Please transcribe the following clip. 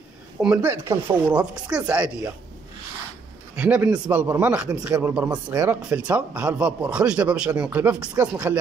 ومن بعد كنفوروها في كسكاس عادية. هنا بالنسبة للبرمه أنا خدمت غير بالبرمه الصغيرة، قفلتها، ها ال vapeur خرج. دابا باش غادي نقلبها في كسكاس نخليها.